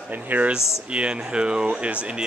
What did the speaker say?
And here's Ian, who is Indian.